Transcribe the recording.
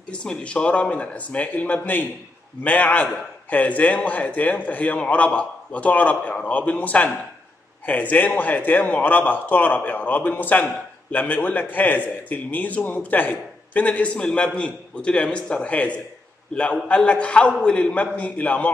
اسم الإشارة من الأسماء المبنية ما عدا هذان وهاتان فهي معربة وتعرب إعراب المثنى. هذان وهاتان معربة تعرب إعراب المثنى. لما يقول لك هذا تلميذ مجتهد، فين الاسم المبني؟ قلت له يا مستر هذا. لو قال لك حول المبني إلى